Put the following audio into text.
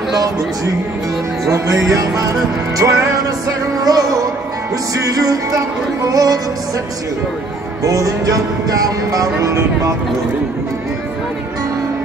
On the team from a young man in 22nd row who sees you that were more than sexy, more than just down Marilyn Monroe.